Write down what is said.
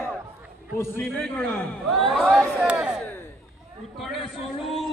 পশ্চিমে গৰা, উত্তৰে চৰু।